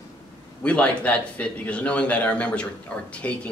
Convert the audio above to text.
We like that fit because knowing that our members are taking